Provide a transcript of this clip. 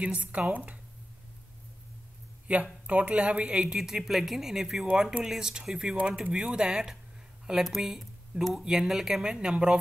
Plugins count. Yeah, total have 83 plugin. And if you want to list, if you want to view that, let me do NL command, number of.